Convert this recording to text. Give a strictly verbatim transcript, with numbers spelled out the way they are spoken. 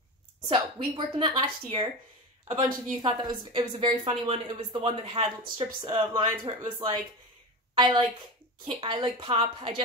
So we worked on that last year. A bunch of you thought that was, it was a very funny one. It was the one that had strips of lines where it was like, I like, can't, I like pop, I just